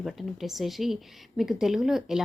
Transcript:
button press చేసి మీకు తెలుగులో ఎలా